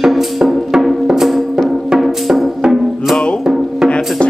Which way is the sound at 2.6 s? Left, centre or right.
Centre.